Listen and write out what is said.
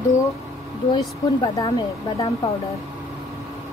2 spoon बादाम है, बादाम पाउडर।